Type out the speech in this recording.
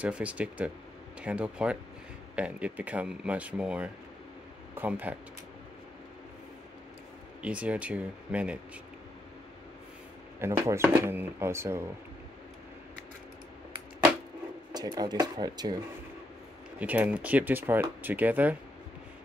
Selfie stick, the handle part, and it become much more compact, easier to manage. And of course you can also take out this part too. You can keep this part together.